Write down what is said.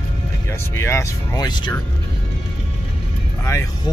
I guess we asked for moisture. I hope.